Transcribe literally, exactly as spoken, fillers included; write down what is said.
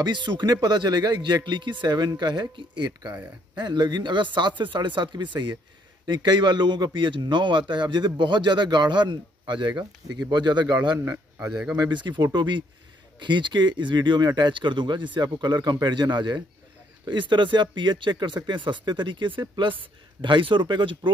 अभी सूखने पता चलेगा एग्जैक्टली कि सेवन का है कि एट का आया है, है? लेकिन अगर सात से साढ़े सात के भी सही है, लेकिन कई बार लोगों का पीएच नौ आता है। अब जैसे बहुत ज़्यादा गाढ़ा आ जाएगा, देखिए बहुत ज़्यादा गाढ़ा आ जाएगा। मैं भी इसकी फ़ोटो भी खींच के इस वीडियो में अटैच कर दूंगा जिससे आपको कलर कंपैरिजन आ जाए। तो इस तरह से आप पीएच चेक कर सकते हैं सस्ते तरीके से, प्लस ढाई सौ रुपये का जो प्रो।